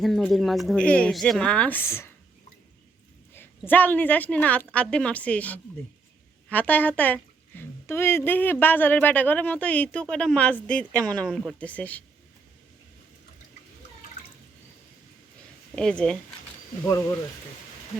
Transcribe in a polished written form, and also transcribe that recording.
নদীর মাছ ধরে নিয়ে এই যে মাছ, জাল নিয়ে যাসনি না আদ্যে মারছিস? হাতায় হাতায়। তুই দেখি বাজারের বেটা ঘরের মতো এই তো কটা মাছ দি এমন এমন করতেছিস। এই যে বড় বড়।